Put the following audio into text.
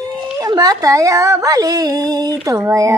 Bataya bali tongaya.